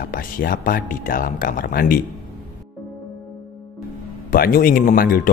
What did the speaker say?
Siapa-siapa di dalam kamar mandi. Banyu ingin memanggil.